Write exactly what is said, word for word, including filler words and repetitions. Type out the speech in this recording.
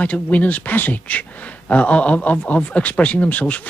Of winner's passage, uh, of, of, of expressing themselves.